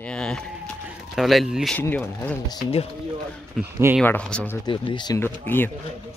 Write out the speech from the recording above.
यहाँ तपाईँलाई लिसिन्डियो भन्छ, लिसिन्डियो यहीँबाट खसाउँछ त्यो लिसिन्डो। यो।